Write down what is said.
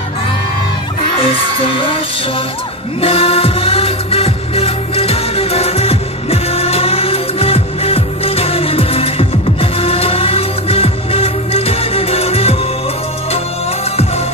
It's the last shot now.